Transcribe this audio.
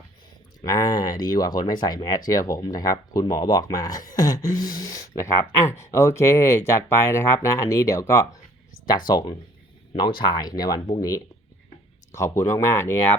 ดีกว่าคนไม่ใส่แมสเชื่อผมนะครับ คุณหมอบอกมา นะครับอ่ะโอเค จัดไปนะครับนะ อันนี้เดี๋ยวก็ จัดส่ง น้องชายในวันพรุ่งนี้ ขอบคุณมากๆนี่ครับ